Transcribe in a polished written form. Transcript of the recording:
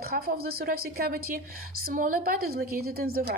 Half of the thoracic cavity, smaller part is located in the right.